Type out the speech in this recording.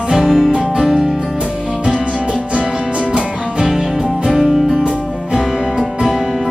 そんなことでいちいち落ち込まないで。